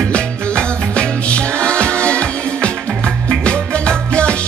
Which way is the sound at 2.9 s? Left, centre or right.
Right.